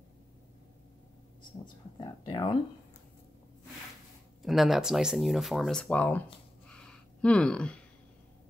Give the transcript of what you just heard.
So let's put that down. And then that's nice and uniform as well.